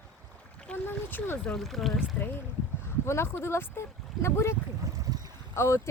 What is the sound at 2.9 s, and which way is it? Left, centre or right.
Speech, left.